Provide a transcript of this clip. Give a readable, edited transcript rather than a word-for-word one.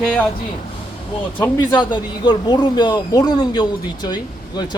해야지. 뭐 정비사들이 이걸 모르는 경우도 있죠. 이걸.